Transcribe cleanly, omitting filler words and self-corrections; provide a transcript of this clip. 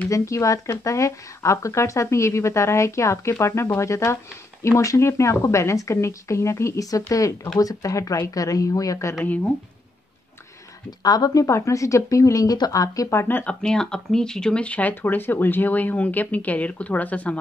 की बात करता है। आपका कार्ड साथ में ये भी बता रहा है कि आपके पार्टनर बहुत ज़्यादा इमोशनली अपने आप को बैलेंस करने की कहीं ना कहीं इस वक्त हो सकता है ट्राई कर रहे हों या कर रहे हों। आप अपने पार्टनर से जब भी मिलेंगे तो आपके पार्टनर अपनी चीज़ों में शायद थोड़े से उलझे हुए होंगे, अपने कैरियर को थोड़ा सा संभाल।